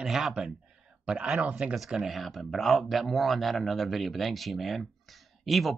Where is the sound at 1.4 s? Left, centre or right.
Right.